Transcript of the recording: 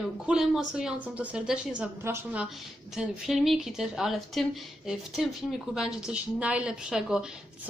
Kulę mocującą, to serdecznie zapraszam na ten filmiki też, ale w tym filmiku będzie coś najlepszego, co